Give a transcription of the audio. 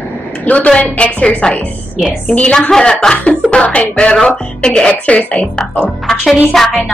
Luto and exercise. Yes. Hindi lang halata sa akin, pero nag-exercise ako. Actually, sa akin,